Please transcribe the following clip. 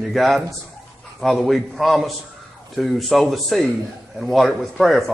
Your guidance. Father, we promise to sow the seed and water it with prayer, Father.